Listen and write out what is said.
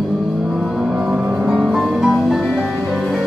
(no speech)